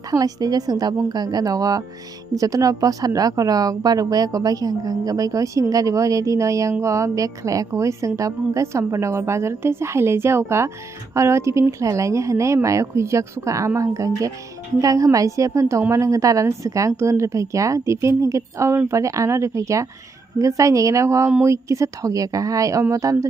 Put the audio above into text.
Thanglai sinai chwng tabuk hwnkha hwnkhe nogo jotono posat akorok barok bai ako baikha hwnkha hwnkhe bai ko chini gari bo ready no yango bag khlai akoi chwng tabuk hwnkhe Champanagar bazar o teisa hailaijak kha. Oro tiffin khlai laina hinwi mai o khuijak sukha ama hwnkha hwnkhe, hwnkhe ang khe mai chaya phano tongmano hwnkhe dada no swkang tun rwphaikha tiffin hwnkhe oboni pore ano rwphaikha. Hwnkhe chainai gana kho mui kisa thokya kahai omo tamo.